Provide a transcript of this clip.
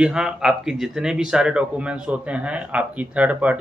हाँ, आपके जितने भी सारे डॉक्यूमेंट्स होते हैं, आपकी थर्ड पार्टी।